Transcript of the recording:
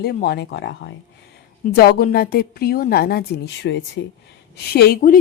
মনে করা হয়। জগন্নাথের প্রিয় নানা জিনিস রয়েছে, সেইগুলি।